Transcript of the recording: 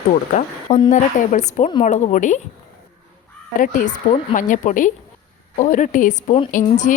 കൊടുക്കാം. 1.5 table spoon മുളക് പൊടി, 1/2 ടീസ്പൂൺ മഞ്ഞൾപ്പൊടി, 1 ടീസ്പൂൺ ഇഞ്ചി.